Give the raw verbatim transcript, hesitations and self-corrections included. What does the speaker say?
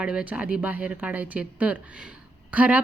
पाडव्याच्या आधी बाहेर काढायचे तर खराब.